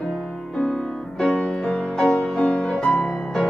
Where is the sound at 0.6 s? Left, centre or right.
Centre.